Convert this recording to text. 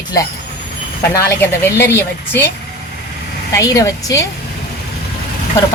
வீட்டில். இப்போ நாளைக்கு அந்த வெள்ளரியை வச்சு தயிரை வச்சு ஒரு